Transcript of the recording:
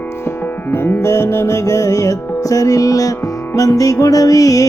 ನಂದ ನನಗ ಎಚ್ಚರಿಲ್ಲ ಮಂದಿ ಗೊಡವಿ.